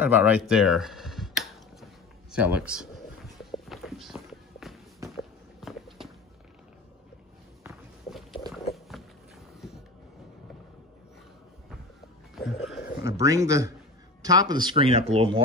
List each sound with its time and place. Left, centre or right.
0.0 s a sound: centre
2.3 s speech: centre
3.5 s walk: centre
7.6 s walk: centre
8.7 s dog: centre
12.4 s music: centre
13.0 s speech: centre